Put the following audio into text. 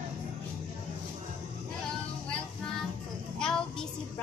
Hello, welcome to LBC.